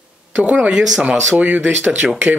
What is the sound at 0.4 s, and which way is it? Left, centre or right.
Speech, right.